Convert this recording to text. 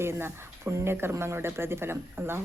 ചെയ്യുന്ന പുണ്യകർമ്മങ്ങളുടെ പ്രതിഫലം അള്ളാഹു.